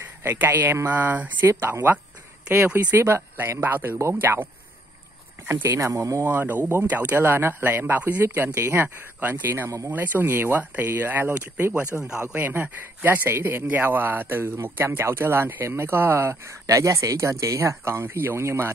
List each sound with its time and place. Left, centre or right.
0.2 s speech: right
1.4 s a man's voice: right
5.6 s speech: right
6.3 s a man's voice: right
16.6 s speech: right